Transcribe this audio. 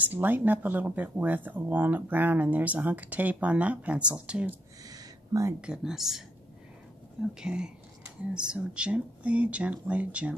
Lighten up a little bit with a walnut brown, and there's a hunk of tape on that pencil too. My goodness. Okay, and so gently, gently, gently.